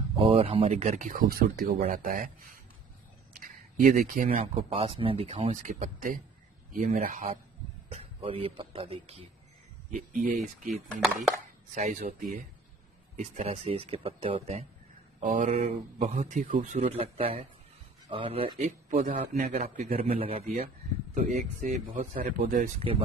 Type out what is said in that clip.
और हमारे घर की खूबसूरती को बढ़ाता है। ये देखिए, मैं आपको पास में दिखाऊं इसके पत्ते। ये मेरा हाथ और ये पत्ता देखिए, ये इसकी इतनी बड़ी साइज होती है, इस तरह से इसके पत्ते होते हैं और बहुत ही खूबसूरत लगता है। और एक पौधा आपने अगर आपके घर में लगा दिया तो एक से बहुत सारे पौधे इसके।